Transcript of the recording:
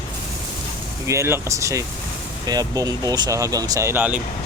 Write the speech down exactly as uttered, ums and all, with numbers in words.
Yan lang kasi siya eh. Kaya buong buo siya hanggang sa ilalim.